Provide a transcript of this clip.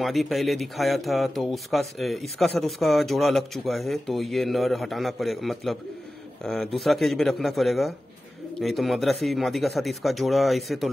मादी पहले दिखाया था तो उसका इसका साथ उसका जोड़ा लग चुका है, तो ये नर हटाना पड़ेगा, मतलब दूसरा केज में रखना पड़ेगा, नहीं तो मद्रासी मादी का साथ इसका जोड़ा ऐसे तो।